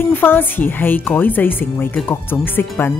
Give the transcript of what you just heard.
青花瓷器改製成為嘅各種飾品。